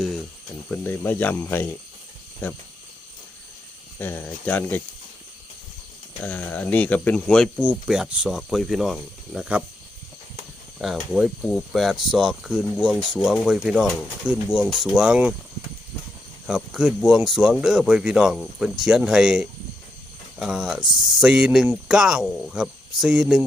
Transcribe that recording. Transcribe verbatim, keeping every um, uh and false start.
ออันเพิ่นได้มาย้ำให้ ครับ เอ่ออาจารย์ก็ อ่าอันนี้ก็เป็นหวยปูแปดศอกพ่อพี่น้องนะครับ อ่าหวยปูแปดศอกคืนบวงสรวงพ่อพี่น้องคืนบวงสรวง ครับคืนบวงสรวงเด้อพ่อพี่น้องเพิ่นเขียนให้ อ่าสี่หนึ่งเก้าครับสี่หนึ่ง